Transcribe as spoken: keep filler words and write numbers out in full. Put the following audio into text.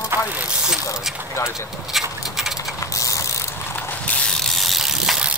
の態度してるから見られてんだろ。